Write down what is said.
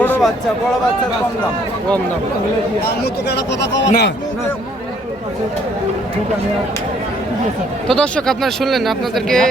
বড় বাচ্চা, বড় বাচ্চার কম দাম। কম দাম। না। তো দর্শক, আপনারা শুনলেন, আপনাদেরকে।